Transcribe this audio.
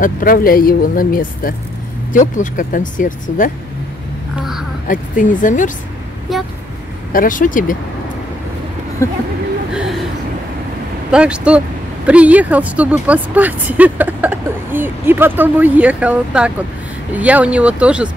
Отправляй его на место. Теплушка там сердцу, да? Ага. А ты не замерз? Нет. Хорошо тебе? Так что приехал, чтобы поспать, и потом уехал. Вот так вот. Я у него тоже.